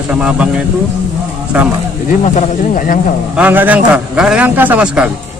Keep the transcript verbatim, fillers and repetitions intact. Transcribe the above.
Sama abangnya itu sama. Jadi masyarakat ini nggak nyangka? Ah, nggak nyangka, nggak nyangka sama sekali.